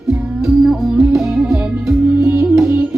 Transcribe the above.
น้ำนมแม่นี้